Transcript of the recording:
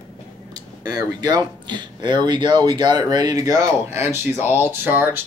There we go. There we go. We got it ready to go. And she's all charged.